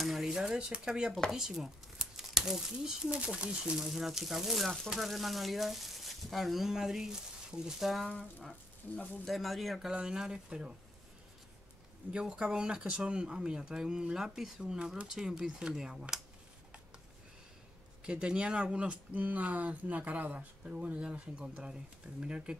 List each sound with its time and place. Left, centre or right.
0.0 s shuffling cards: centre
0.4 s speech: centre
3.3 s speech: right
3.8 s speech: centre
7.8 s speech: centre
9.3 s speech: centre
12.1 s speech: centre
18.2 s speech: centre
19.1 s speech: right